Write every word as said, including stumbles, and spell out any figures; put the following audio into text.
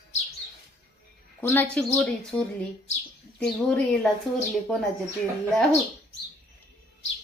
कुणाची गोरी चोरली ती? गोरीला चोरली कोणाची ती लाव.